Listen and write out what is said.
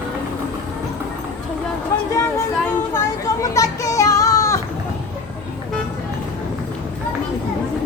천재한 선수 사인 좀 부탁해요.